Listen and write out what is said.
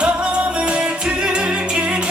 맘을 들킬.